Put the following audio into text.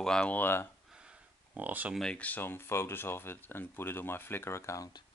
I will also make some photos of it and put it on my Flickr account.